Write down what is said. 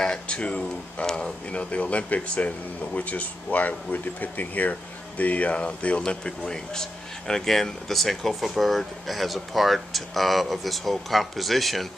Back to the Olympics, and which is why we're depicting here the Olympic rings. And again, the Sankofa bird has a part of this whole composition.